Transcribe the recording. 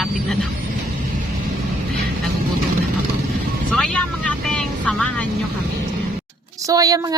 Lapit na daw. Nagugutom na ako. So ayan mga ateng, samahan nyo kami. So ayan mga